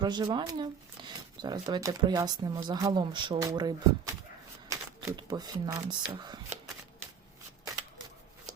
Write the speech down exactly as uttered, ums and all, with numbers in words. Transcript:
Проживання. Зараз давайте прояснимо загалом, що у риб тут по фінансах.